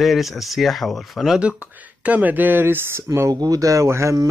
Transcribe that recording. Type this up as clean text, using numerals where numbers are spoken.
مدارس السياحة والفنادق كمدارس موجودة وهامة.